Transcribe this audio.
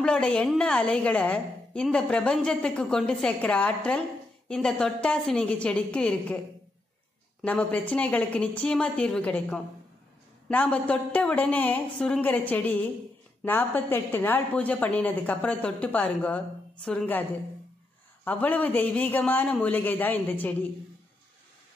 நம்மளோட எண்ண அலைகளை இந்த பிரபஞ்சத்துக்கு கொண்டு சேர்க்கிற ஆற்றல் இந்த தொட்டாசினிங்கி செடிக்கு இருக்கு. நம்ம பிரச்சனைகளுக்கு நிச்சயமா தீர்வு கிடைக்கும். நாம் தொட்ட உடனே சுருங்குற செடி 48 நாள் பூஜை பண்ணினதுக்கு அப்புறம் தொட்டு பாருங்க, சுருங்காது. அவ்வளவு தெய்வீகமான மூலிகை தான் இந்த செடி.